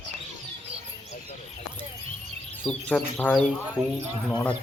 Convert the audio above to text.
সুখচাঁদ ভাই খুব নড়া।